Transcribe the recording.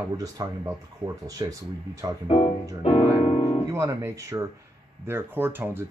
We're just talking about the quartal shape, so we'd be talking about major and minor. You want to make sure their chord tones.